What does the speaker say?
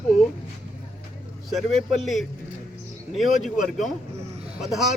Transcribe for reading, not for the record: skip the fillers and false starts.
సర్వేపల్లి నియోజకవర్గం 16.